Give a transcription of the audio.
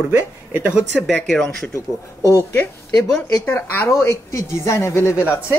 এটা হচ্ছে ব্যাকের অংশটুকু। ওকে, এবং এটার আরো একটি ডিজাইন অ্যাভেলেবেল আছে।